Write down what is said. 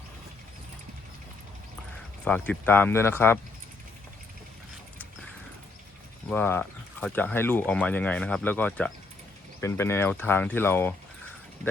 ฝากติดตามด้วยนะครับ ว่าเขาจะให้ลูกออกมายังไงนะครับ แล้วก็จะ เป็นไปในแนวทางที่เรา